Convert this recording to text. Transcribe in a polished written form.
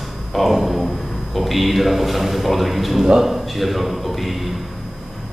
Paul cu copiii de la Focșani, Paul Drăghiciu. Da. Și el joacă cu copiii.